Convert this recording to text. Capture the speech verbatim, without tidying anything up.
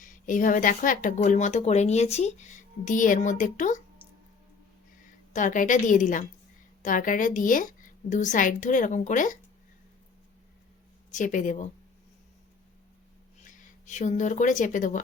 এইভাবে দেখো একটা গোল মতো করে নিয়েছি, দিয়ে এর মধ্যে একটু তরকারিটা দিয়ে দিলাম। তরকারিটা দিয়ে দু সাইড ধরে এরকম করে চেপে দেব, সুন্দর করে চেপে দেবো।